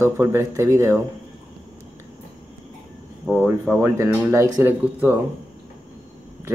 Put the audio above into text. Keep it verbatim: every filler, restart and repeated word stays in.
Todos por ver este video. Por favor, denle un like si les gustó.